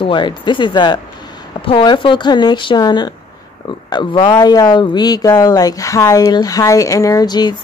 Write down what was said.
Swords. This is a powerful connection, royal, regal, like high, high energies.